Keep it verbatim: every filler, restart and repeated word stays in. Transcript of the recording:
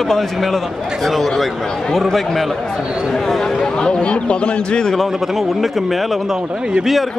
பதினஞ்சுக்கு மேலே தான். இதெல்லாம் ஒரு ரூபாய்க்கு மேலே. ஒரு ரூபாய்க்கு மேலே. சரி சரி. அதான் ஒன்று பதினஞ்சு. இதுக்கெல்லாம் வந்து பார்த்தீங்கன்னா ஒன்றுக்கு மேலே வந்து ஆகுன்றாங்க. ஹெவியாக இருக்குது.